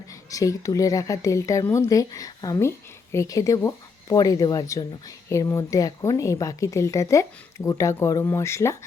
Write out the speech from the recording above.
সেই তুলে রাখা তেলটার মধ্যে আমি রেখে দেব পরে দেওয়ার জন্য। এর মধ্যে এখন এই বাকি তেলটাতে গোটা গরম মশলা।